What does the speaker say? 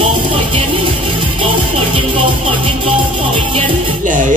4 19 4 19 4 19 4 19. Lệ.